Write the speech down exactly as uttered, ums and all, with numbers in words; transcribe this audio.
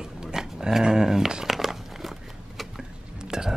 And ta-da.